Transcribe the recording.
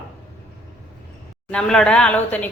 நம்மளோட அளவு தண்ணி.